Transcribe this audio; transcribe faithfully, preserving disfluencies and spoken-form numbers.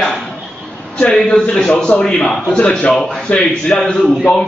这里就是这个球受力嘛，就这个球，所以质量就是五公。